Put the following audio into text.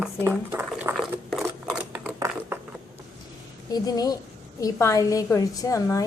Mix ചെയ്യാം. ഇതിനി ഈ പാലിലേക്ക് ഒഴിച്ച് നന്നായി.